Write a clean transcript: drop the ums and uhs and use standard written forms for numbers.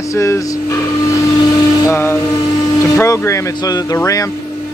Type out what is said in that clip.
This is to program it so that the ramp